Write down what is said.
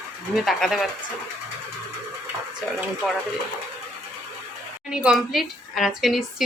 ঘুমে তাকাতে পারছি না। চলো আমি পড়াতে যাই। কমপ্লিট। আর আজকে নিশ্চিত।